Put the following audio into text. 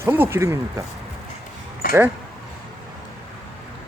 전부 기름입니다. 예?